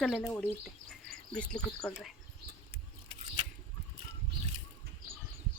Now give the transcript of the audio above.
ಕಲ್ಲೆಲ್ಲ ಹೊಡೆಯುತ್ತೆ ಬಿಸಿಲು ಕೂತ್ಕೊಂಡ್ರೆ.